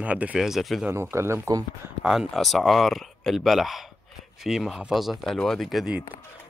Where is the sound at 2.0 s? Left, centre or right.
Centre.